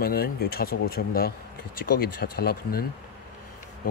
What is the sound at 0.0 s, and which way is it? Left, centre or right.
Speech, left.